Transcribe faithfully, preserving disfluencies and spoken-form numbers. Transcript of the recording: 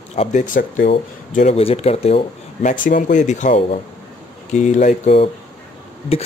आप देख सकते हो, जो लोग विज़िट करते हो मैक्सिमम को ये दिखा होगा कि लाइक दिख।